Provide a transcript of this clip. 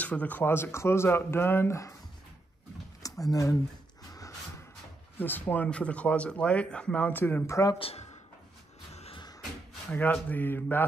For the closet closeout done. And then this one for the closet light mounted and prepped. I got the